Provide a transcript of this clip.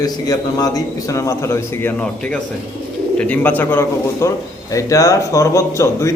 হচ্ছে গিয়ে আপনার মাদি, পিছনের মাথাটা হচ্ছে গিয়ে নর, ঠিক আছে? এটা ডিম বাচ্চা করা কবুতর। এটা সর্বোচ্চ 2।